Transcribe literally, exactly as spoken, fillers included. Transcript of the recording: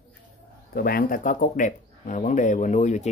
Cơ bản ta có cốt đẹp, à, vấn đề vừa nuôi vừa chi.